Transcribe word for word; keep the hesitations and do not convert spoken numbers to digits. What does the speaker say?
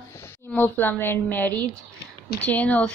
Theme of love and marriage. Jane Austen.